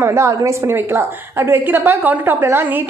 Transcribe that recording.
வந்து ஆர்கனைஸ் பண்ணி வைக்கலாம். அப்படி வைக்கிறப்ப கவுண்டர் டாப்லலாம் நீட்டாக.